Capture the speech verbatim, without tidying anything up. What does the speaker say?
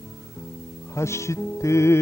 走って。